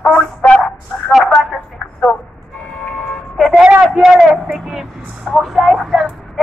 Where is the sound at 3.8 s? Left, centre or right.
Centre.